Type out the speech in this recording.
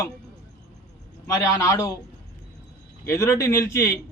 మరి ఆనాడు ఎదురొడ్డి నిలిచి.